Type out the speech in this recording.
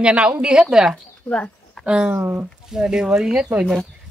Nhà nào cũng đi hết rồi à? Vâng. Ờ, đều đi hết rồi nhỉ.